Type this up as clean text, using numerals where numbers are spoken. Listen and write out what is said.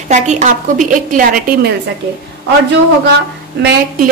ताकि आपको भी एक क्लैरिटी मिल सके। और जो होगा मैं।